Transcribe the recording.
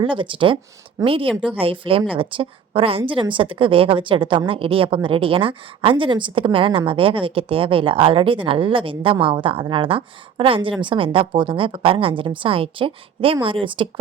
உள்ளே வச்சுட்டு medium to high ஃப்ளேமில் வச்சு ஒரு 5 நிமிஷத்துக்கு வேக வச்சு எடுத்தோம்னா இடியாப்பம் ரெடி. ஏன்னா 5 நிமிஷத்துக்கு மேலே நம்ம வேக வைக்க தேவையில்லை. ஆல்ரெடி இது நல்லா வெந்த மாவு தான். அதனால தான் ஒரு 5 நிமிஷம் வெந்தால் போதுங்க. இப்போ பாருங்கள், 5 நிமிஷம் ஆயிடுச்சு. இதே மாதிரி ஒரு ஸ்டிக்.